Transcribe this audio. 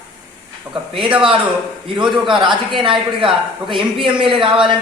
ఒక పేదవాడు ఈరోజు ఒక రాజకీయ నాయకుడిగా ఒక ఎంపీ ఎమ్మెల్యే కావాలంటే.